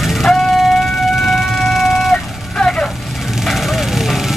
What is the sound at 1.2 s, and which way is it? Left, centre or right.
Music, centre.